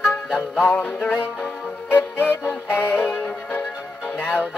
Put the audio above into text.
The laundry, it didn't pay. Now.